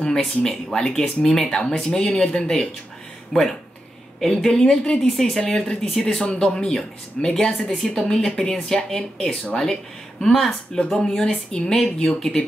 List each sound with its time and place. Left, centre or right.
0.0 s speech: centre
3.3 s speech: centre
4.2 s speech: centre